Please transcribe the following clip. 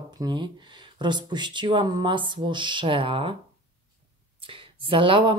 Rozpuściłam masło shea, zalałam.